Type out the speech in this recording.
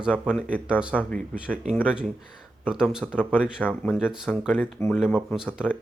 आज आपण इयत्ता सहावी, विषय इंग्रजी, प्रथम सत्र परीक्षा म्हणजेच संकलित मूल्यमापन सत्र.